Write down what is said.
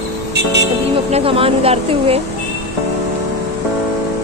अभी अपना सामान उतारते हुए।